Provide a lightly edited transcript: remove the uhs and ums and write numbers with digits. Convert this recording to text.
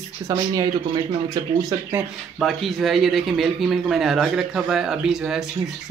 समझ नहीं आई तो कमेंट में मुझसे पूछ सकते हैं। बाकी जो है ये देखें मेल फीमेल को मैंने अलग रखा हुआ है। अभी जो है।